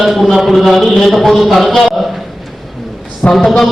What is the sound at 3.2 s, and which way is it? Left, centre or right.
Speech, left.